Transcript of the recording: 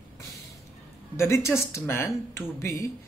The richest man to be.